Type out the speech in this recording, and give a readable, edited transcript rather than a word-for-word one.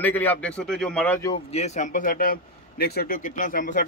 के लिए आप देख सकते हो जो हमारा जो ये सैंपल सेट है, देख सकते हो कितना सैंपल सेट।